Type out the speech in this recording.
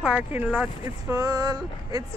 Parking lot, it's full. It's